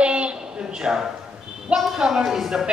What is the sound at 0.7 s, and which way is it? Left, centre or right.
A woman's voice, right.